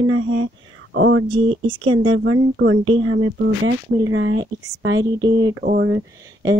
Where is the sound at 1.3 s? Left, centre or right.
Right.